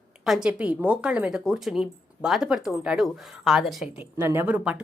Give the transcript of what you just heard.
అని చెప్పి మోకాళ్ళ మీద కూర్చుని బాధపడుతూ ఉంటాడు ఆదర్శ్ అయితే. నన్నెవరు పట్టు.